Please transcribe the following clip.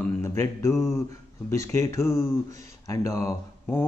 Bread, biscuit and.